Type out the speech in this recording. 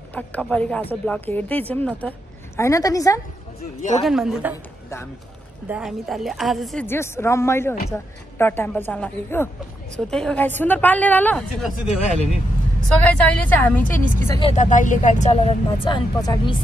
टक्क परेको आज भ्लग हेर्दै जाउँ न त, होइन त निशान? हो कि भन्दै त दामी तालले आज चाहिँ जस रमाइलो हुन्छ डट टेम्पल जान लागेको। सो त्यही हो गाइस, सुन्दर पाल लिएर ल। सो गाइस अहिले चाहिँ हामी चाहिँ निस्किसक्यो। यता दाइले गाडी चलाइरहनु भएको छ अनि पछाडि।